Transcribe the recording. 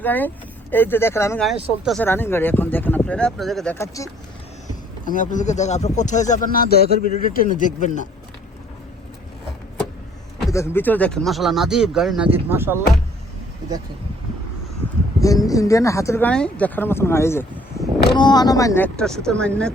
গাড়ি। এই যে দেখেন, আমি গাড়ি চলতেছে, রানিং গাড়ি। এখন দেখেন আপনারা, আপনাদেরকে দেখাচ্ছি আমি, আপনাদেরকে আপনার কোথায় যাবেন না, দয়া করে ভিডিওটি টেনে দেখবেন না। এই দেখেন, ভিতরে দেখেন, মাশাল্লাহ, নাদিব গাড়ি, নাদিব মাশাল্লাহ। এই দেখেন, ইন্ডিয়ানের হাতের গাড়ি, দেখার মতন গাড়ি। যে কোনো আনা মাইন না, একটা সুতোর মাইন না।